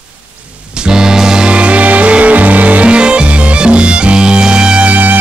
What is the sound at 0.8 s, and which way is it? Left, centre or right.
Music, centre.